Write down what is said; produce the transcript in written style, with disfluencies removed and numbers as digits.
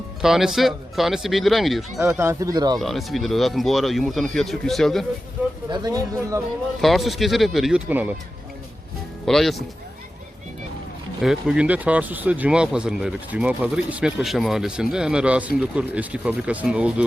Tanesi 1 lira mı gidiyor? Evet, tanesi 1 lira abi. Tanesi 1 lira. Zaten bu ara yumurtanın fiyatı çok yükseldi. Nereden geliyorsunuz abi? Tarsus Gezi Rehberi YouTube kanalı. Kolay gelsin. Evet, bugün de Tarsus'ta Cuma Pazarı'ndaydık. Cuma Pazarı İsmet Paşa Mahallesi'nde. Hemen Rasim Dokur eski fabrikasının olduğu